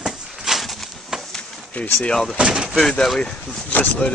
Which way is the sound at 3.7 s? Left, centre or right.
Left.